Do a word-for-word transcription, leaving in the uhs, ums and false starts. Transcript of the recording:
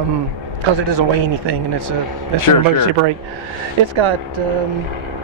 Because it doesn't weigh anything, and it's a it's an emergency Sure, sure. brake. It's got um,